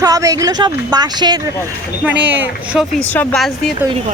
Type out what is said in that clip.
সব এগুলো সব বাঁশের মানে শোপিস, সব বাঁশ দিয়ে তৈরি করা।